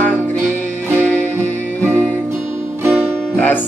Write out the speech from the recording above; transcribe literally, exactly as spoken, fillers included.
Sangre. La